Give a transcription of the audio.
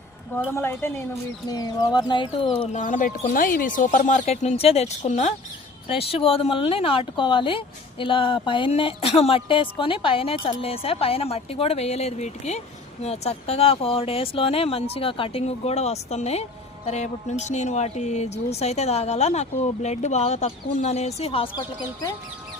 గోధుమలు అయితే నేను వీటిని ఓవర్ నైట్ నానబెట్టుకున్నా. ఇవి సూపర్ మార్కెట్ నుంచే తెచ్చుకున్నా. ఫ్రెష్ గోధుమలని నాటుకోవాలి. ఇలా పైనే మట్టి వేసుకొని పైనే చల్లేసా. పైన మట్టి కూడా వేయలేదు వీటికి. చక్కగా 4 డేస్లోనే మంచిగా కటింగ్ కూడా వస్తున్నాయి. రేపటి నుంచి నేను వాటి జ్యూస్ అయితే తాగాల. నాకు బ్లడ్ బాగా తక్కువ ఉందనేసి హాస్పిటల్కి వెళ్తే.